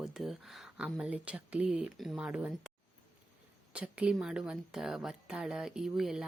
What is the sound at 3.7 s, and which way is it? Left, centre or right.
A woman's voice, centre.